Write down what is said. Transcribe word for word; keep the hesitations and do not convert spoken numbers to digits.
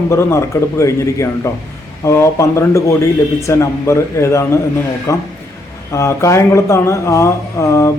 Number നറുക്കെടുപ്പ് കഴിഞ്ഞിരിക്കുകയാണ് കേട്ടോ. അപ്പോൾ പന്ത്രണ്ട് കോടി ലഭിച്ച നമ്പർ ഏതാണ് എന്ന് നോക്കാം. ആ, കായംകുളത്താണ് ആ ആ,